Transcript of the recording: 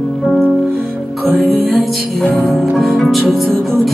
关于爱情，只字不提。